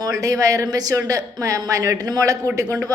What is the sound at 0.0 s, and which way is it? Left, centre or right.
A woman's voice, right.